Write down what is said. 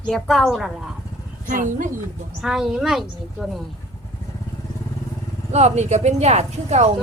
แบบเก่านั่นล่ะ ให้มาอีกบ่คะ ให้มาอีกตัวนี้ รอบนี้ก็เป็นญาติคือเก่า